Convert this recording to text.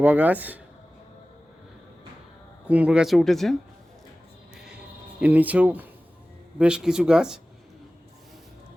গাছ, কুমড়ো গাছে উঠেছে। এর নিচেও বেশ কিছু গাছ।